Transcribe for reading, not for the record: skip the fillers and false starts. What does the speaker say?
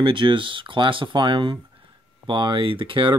Images, classify them by the category.